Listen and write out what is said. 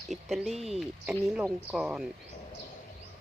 อิตาลี อันนี้ลงก่อน